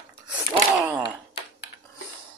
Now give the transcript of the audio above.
Ah.